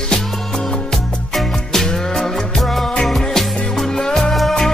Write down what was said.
Girl, you promised you would love.